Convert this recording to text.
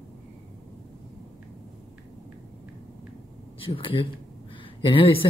شوف كيف يعني هذا.